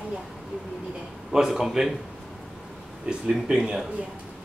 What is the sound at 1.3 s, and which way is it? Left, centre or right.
Speech, centre.